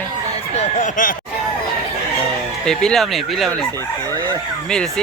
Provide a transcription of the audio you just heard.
Eh, filem ni, filem ni. Mil.